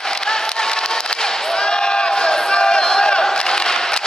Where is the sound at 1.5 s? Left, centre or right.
Left.